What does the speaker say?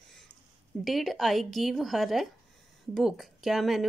Did I give her a book? क्या मैंने